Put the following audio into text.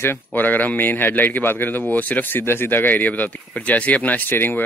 और अगर हम मेन हेडलाइट की बात करें तो वो सिर्फ सीधा सीधा का एरिया बताती है। और जैसे ही अपना स्टीयरिंग।